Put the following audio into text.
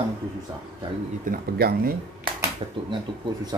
Tu susah. Cara kita nak pegang ni, nak ketuk dengan tukul susah.